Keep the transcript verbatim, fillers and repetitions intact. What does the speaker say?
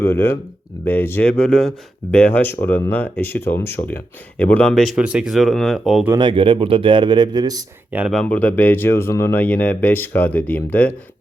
Bölü B C bölü B H oranına eşit olmuş oluyor. E buradan beş bölü sekiz oranı olduğuna göre burada değer verebiliriz. Yani ben burada B C uzunluğuna yine beş K dediğimde